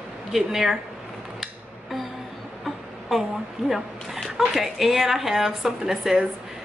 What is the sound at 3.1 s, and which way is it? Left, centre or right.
A woman's voice, centre.